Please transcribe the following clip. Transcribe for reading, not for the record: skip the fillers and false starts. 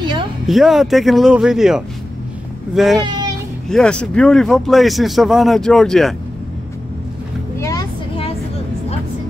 Yeah, taking a little video. Yes, beautiful place in Savannah, Georgia. Yes, it has its ups and